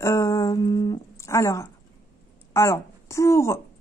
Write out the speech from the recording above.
Alors, pour